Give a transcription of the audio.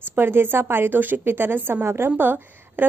स्पर्धेचा पारितोषिक वितरण समारंभ.